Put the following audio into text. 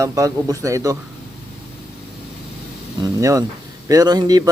Pag ubos na ito. Yun. Pero hindi pa.